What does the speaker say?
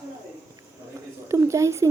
तुमच्याही.